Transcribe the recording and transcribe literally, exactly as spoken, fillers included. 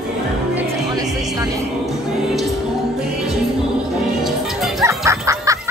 It's honestly stunning.